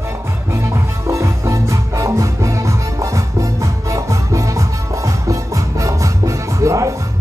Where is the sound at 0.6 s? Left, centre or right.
Right.